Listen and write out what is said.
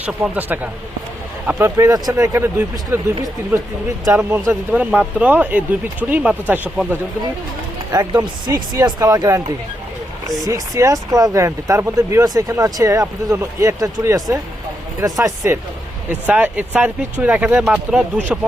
450 টাকা। আপনারা পেয়ে যাচ্ছেন এখানে দুই পিস করে দুই পিস, তিন পিস তিন পিস, চার মন দিতে পারেন। মাত্র এই দুই পিস চুড়ি মাত্র 450। কিন্তু একদম 6 years colour guarantee, 6 years colour guarantee। তার মধ্যে ভিউয়ার্স, এখানে আছে আপনাদের জন্য এই একটা চুড়ি আছে, এটা সাইজ সেট। এই 4 পিস চুড়ি রাখা যায় মাত্র 200।